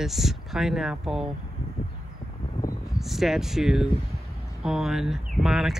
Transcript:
This pineapple statue on Monica.